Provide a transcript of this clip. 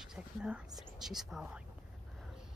She's taking the seat. She's following.